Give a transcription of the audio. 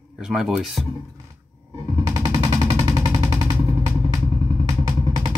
Here's my voice.